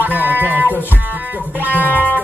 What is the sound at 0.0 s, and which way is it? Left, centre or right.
Music, right.